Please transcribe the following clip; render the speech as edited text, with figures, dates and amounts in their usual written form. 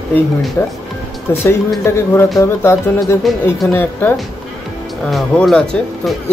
এই হুইলটা। তো সেই হুইলটাকে ঘোরাতে হবে। তার জন্য দেখুন এইখানে একটা হোল আছে, তো।